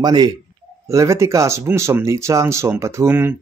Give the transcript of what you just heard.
A ni. Leviticus bung 20 chang 13.